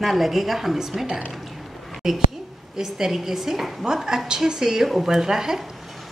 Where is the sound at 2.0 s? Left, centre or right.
Centre.